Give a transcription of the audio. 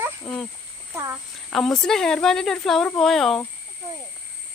അമ്മൂസിന്റെ hair ബാൻഡിന്റെ ഒരു flower പോയോ?